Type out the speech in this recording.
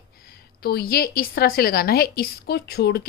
तो ये इस तरह से लगाना है, इसको छोड़ के।